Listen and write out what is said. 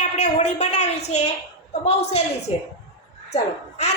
આપણે હોળી બનાવી છે તો બહુ સહેલી છે. ચલો, આ.